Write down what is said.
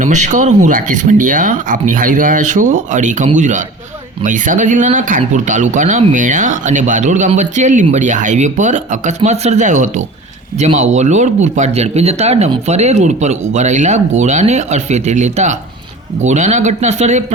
નમસ્કાર, હું રાકેશ પંડ્યા, આપ નિહાળી રહ્યા છો અડીખમ ગુજરાત. મહીસાગર જિલ્લાના ખાનપુર તાલુકાના મેણા અને ભાદરોડ ગામ વચ્ચે લીંબડિયા હાઈવે પર અકસ્માત સર્જાયો હતો, જેમાં ઓવરલોડ પૂરપાટ ઝડપે જતા ડમ્ફરે રોડ પર ઊભા રહેલા ઘોડાને અડફેટે લેતા ઘોડાના ઘટના સ્થળે.